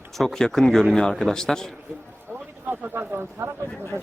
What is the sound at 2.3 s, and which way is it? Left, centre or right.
Speech, right.